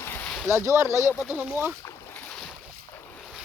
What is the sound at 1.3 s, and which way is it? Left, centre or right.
Speech, right.